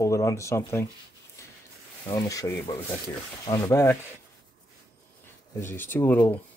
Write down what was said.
Hold it onto something. Now let me show you what we got here. On the back, there's these two little